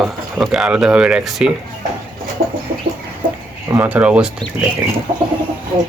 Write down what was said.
ওকে আলাদাভাবে রাখছি। মাথার অবস্থা কি দেখেন।